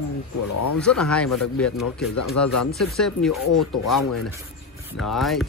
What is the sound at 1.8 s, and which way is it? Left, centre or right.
Speech, left.